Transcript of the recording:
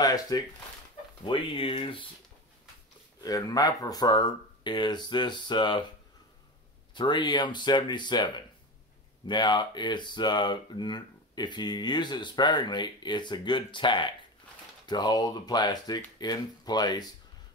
Plastic we use, and my preferred, is this 3M 77. Now, it's if you use it sparingly, it's a good tack to hold the plastic in place.